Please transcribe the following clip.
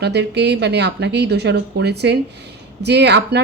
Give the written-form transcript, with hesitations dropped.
আপনাদেরকেই মানে আপনাকেই দোষারোপ করেছেন যে আপনার।